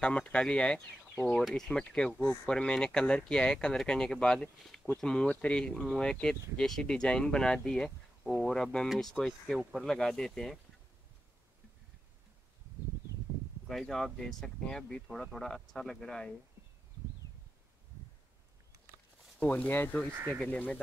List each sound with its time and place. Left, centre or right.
0.0 s speech: centre
8.2 s speech: centre
13.7 s speech: centre
19.4 s speech: left